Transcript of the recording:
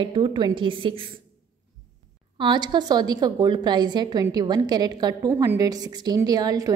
226। आज का सऊदी का गोल्ड प्राइस है 21 कैरेट का 216 रियाल,